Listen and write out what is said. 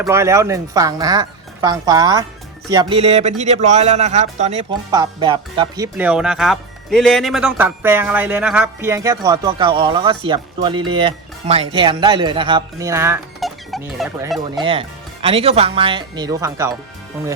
ยบร้อยแล้วหนึ่งฝั่งนะฮะฝั่งขวาเสียบรีเลย์เป็นที่เรียบร้อยแล้วนะครับ ตอนนี้ผมปรับแบบกระพริบเร็วนะครับรีเลย์นี่ไม่ต้องตัดแปลงอะไรเลยนะครับ เพียงแค่ถอดตัวเก่าออกแล้วก็เสียบตัวรีเลย์ใหม่แทนได้เลยนะครับ นี่นะฮะ นี่เดี๋ยวเปิดให้ดูนี่อันนี้คือฝั่งใหม่นี่ดูฝั่งเก่าตรงนี้